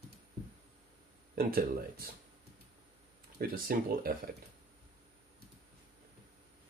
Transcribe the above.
and tail lights with a simple effect.